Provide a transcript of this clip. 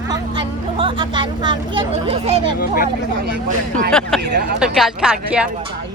ของอันเพราะอาการข้างเคียงก็คือใส่แบบพอแล้ว อาการข้างเคียง